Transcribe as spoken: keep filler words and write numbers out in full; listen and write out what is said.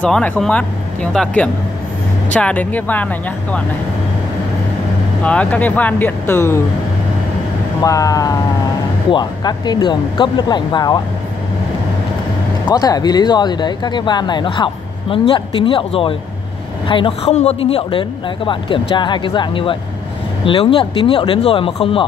Gió này không mát thì chúng ta kiểm tra đến cái van này nhá các bạn này. Đấy, các cái van điện từ mà của các cái đường cấp nước lạnh vào á, có thể vì lý do gì đấy các cái van này nó hỏng, nó nhận tín hiệu rồi hay nó không có tín hiệu đến. Đấy, các bạn kiểm tra hai cái dạng như vậy. Nếu nhận tín hiệu đến rồi mà không mở.